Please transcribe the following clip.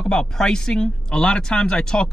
About pricing. A lot of times I talk